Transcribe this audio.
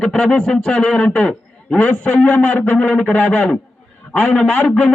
ప్రవేశించాలి అని అంటే యేసయ్య మార్గంలోనికి రావాలి. ఆయన మార్గం.